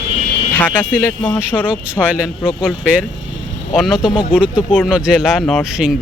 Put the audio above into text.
ঢাকা সিলেট মহাসড়ক 6 লেন প্রকল্পের অন্যতম গুরুত্বপূর্ণ জেলা নরসিংদী।